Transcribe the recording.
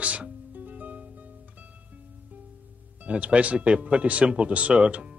And it's basically a pretty simple dessert.